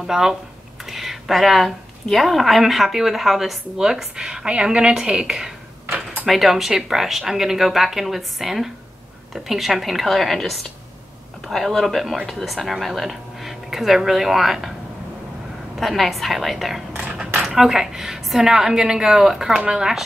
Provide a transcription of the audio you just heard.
About. But yeah, I'm happy with how this looks. I am gonna take my dome-shaped brush. I'm gonna go back in with Sin, the pink champagne color, and just apply a little bit more to the center of my lid because I really want that nice highlight there. Okay, so now I'm gonna go curl my lashes.